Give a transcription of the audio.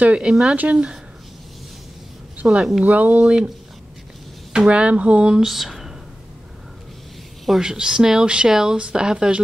So imagine sort of like rolling ram horns or snail shells that have those